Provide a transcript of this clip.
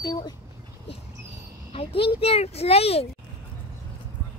I think they're playing.